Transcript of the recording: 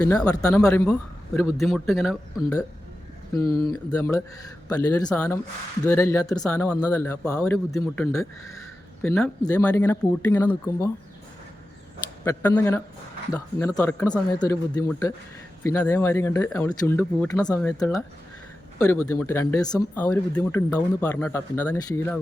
പിന്നെ വർത്തമാനം പറയുമ്പോൾ ഒരു ബുദ്ധിമുട്ട് ഇങ്ങനെ ഉണ്ട്. ഇത് നമ്മൾ പല്ലിലൊരു സാധനം ഇതുവരെ ഇല്ലാത്തൊരു സാധനം വന്നതല്ല, അപ്പോൾ ആ ഒരു ബുദ്ധിമുട്ടുണ്ട്. പിന്നെ ഇതേമാതിരി ഇങ്ങനെ പൂട്ടി ഇങ്ങനെ നിൽക്കുമ്പോൾ പെട്ടെന്ന് ഇങ്ങനെ ഇതാ ഇങ്ങനെ തുറക്കണ സമയത്തൊരു ബുദ്ധിമുട്ട്. പിന്നെ അതേമാതിരി കണ്ട് നമ്മൾ ചുണ്ട് പൂട്ടണ സമയത്തുള്ള ഒരു ബുദ്ധിമുട്ട്. 2 ദിവസം ആ ഒരു ബുദ്ധിമുട്ട് ഉണ്ടാവും എന്ന് പറഞ്ഞിട്ടാ, പിന്നെ അതങ്ങ് ശീലമാകും.